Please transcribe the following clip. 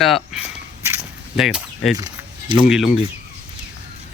দেখেন এই যে লুঙ্গি লুঙ্গি।